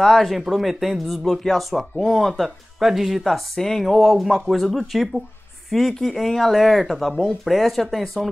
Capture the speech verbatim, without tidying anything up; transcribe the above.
Prometendo desbloquear sua conta, para digitar senha ou alguma coisa do tipo, fique em alerta, tá bom? Preste atenção no